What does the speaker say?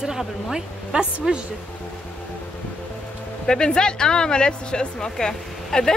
بسرعة بالمي بس وجهي. طيب انزل. ما لابسه شو اسمه. Okay. قد.